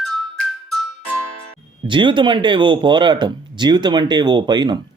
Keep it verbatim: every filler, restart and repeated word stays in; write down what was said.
జీవితం అంటే ఓ పోరాటం, జీవితం అంటే ఓ పయనం.